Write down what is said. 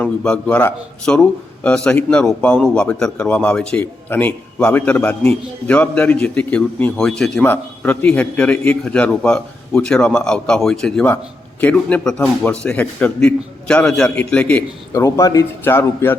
વિભાગ દ્વારા સરુ સહિતના રોપાઓનું વાવેતર કરવામાં આવે છે અને વાવેતર બાદની જવાબદારી જે તે ખેડૂતની હોય છે, જેમાં પ્રતિ હેક્ટરે 1000 રોપા ઉછેરવામાં આવતા હોય છે, જેમાં ખેડૂતને પ્રથમ વર્ષે હેક્ટર દીઠ 4000 એટલે કે રોપા દીઠ 4 રૂપિયા.